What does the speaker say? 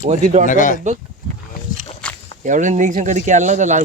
वरती dot dot आहेत बघ. एवढं निरीक्षण कधी केलं नव्हतं लहान.